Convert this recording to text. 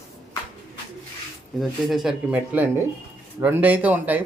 ఇది వచ్చేసేసరికి మెట్లు అండి. రెండు అయితే ఉంటాయి.